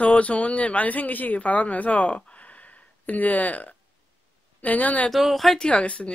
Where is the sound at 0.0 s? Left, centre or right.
Left.